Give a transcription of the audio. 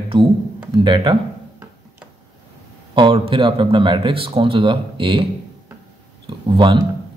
To data, और फिर आपने अपना मैट्रिक्स कौन सा था, A 1।